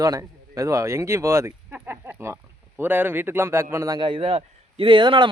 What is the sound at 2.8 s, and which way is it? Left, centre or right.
A man's voice, right.